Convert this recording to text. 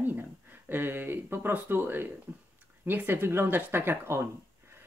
Po prostu nie chcę wyglądać tak jak oni.